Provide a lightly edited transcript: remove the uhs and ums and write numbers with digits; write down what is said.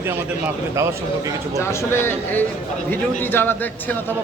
আমাদের মাহফিলের দাওয়াত সম্পর্কে কিছু বলবেন। আসলে এই ভিডিওটি যারা দেখছেন অথবা